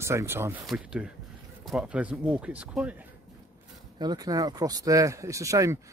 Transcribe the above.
The same time, we could do quite a pleasant walk. It's quite, now looking out across there, it's a shame.